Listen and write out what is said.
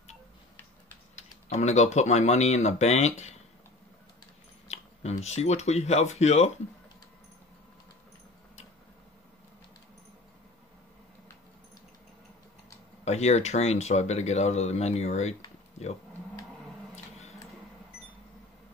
I'm gonna go put my money in the bank and see what we have here. I hear a train, so I better get out of the menu, right? Yep.